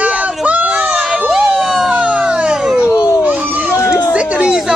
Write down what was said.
We sick of these.